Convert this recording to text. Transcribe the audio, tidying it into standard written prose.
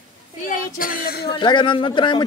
Sí, ahí echémosle frijoles. Ya que no trae mucho.